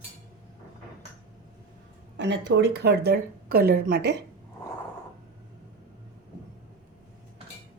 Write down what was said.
અને થોડીક હળદર કલર માટે.